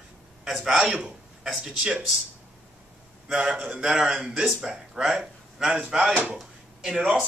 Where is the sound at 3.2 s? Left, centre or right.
Centre.